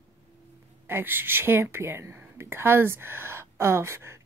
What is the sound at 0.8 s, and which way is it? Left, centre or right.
Speech, right.